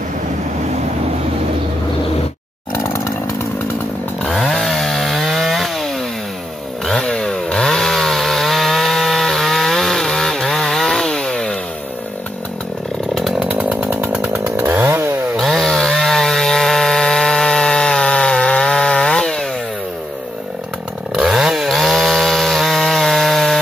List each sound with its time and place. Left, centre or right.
2.8 s chainsaw: left
4.3 s chainsaw: centre
13.5 s chainsaw: right
14.0 s chainsaw: right
15.4 s chainsaw: centre
21.2 s chainsaw: centre
21.6 s chainsaw: centre